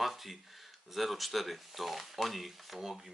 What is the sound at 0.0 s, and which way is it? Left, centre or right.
Speech, centre.